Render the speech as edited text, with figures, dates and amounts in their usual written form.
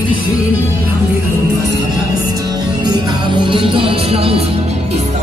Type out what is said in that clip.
Geschehen? Haben wir irgendwas verpasst? Die Armut in Deutschland ist